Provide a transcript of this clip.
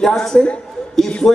Y fue.